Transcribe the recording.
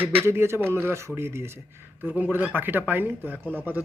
বেঁচে দিয়েছে বা অন্য জায়গায় সরিয়ে দিয়েছে। তো ওরকম করে তার পাখিটা পাইনি। তো এখন আপাতত।